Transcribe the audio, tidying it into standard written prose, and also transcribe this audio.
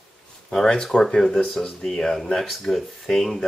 Alright, Scorpio, this is the next good thing.